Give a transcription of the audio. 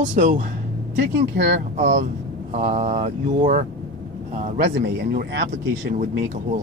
Also, taking care of your resume and your application would make a whole